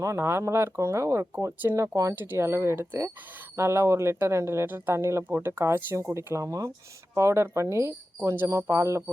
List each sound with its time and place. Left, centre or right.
0.0 s speech: right
2.1 s speech: right
7.1 s speech: right